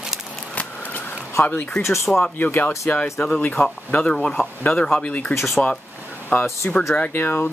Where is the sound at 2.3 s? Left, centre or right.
Left.